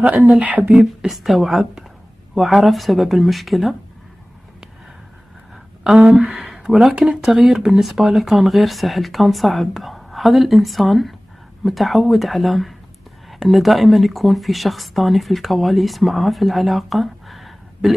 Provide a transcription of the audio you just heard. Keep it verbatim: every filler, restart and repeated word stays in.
أن الحبيب استوعب وعرف سبب المشكلة، ولكن التغيير بالنسبة له كان غير سهل، كان صعب. هذا الإنسان متعود على أنه دائما يكون في شخص ثاني في الكواليس معاه في العلاقة.